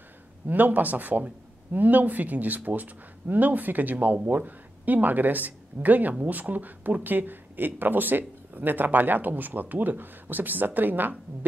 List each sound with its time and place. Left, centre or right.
0.5 s a man's voice: right